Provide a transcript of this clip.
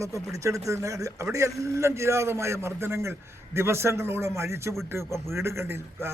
പിടിച്ചെടുത്തതിന് അവിടെയെല്ലാം കിരാതമായ മർദ്ദനങ്ങൾ ദിവസങ്ങളോളം അഴിച്ചുവിട്ട് വീടുകളിൽ,